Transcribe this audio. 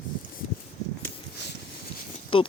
Тут